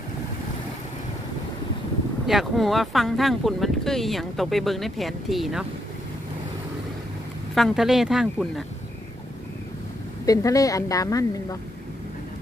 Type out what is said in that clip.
อยากฮู้ว่าฝั่งทางพุ้นมันคืออิหยัง ต้องไปเบิ่งในแผนที่เนาะ ฝั่งทะเลทางพุ้นน่ะ เป็นทะเลอันดามันแม่นบ่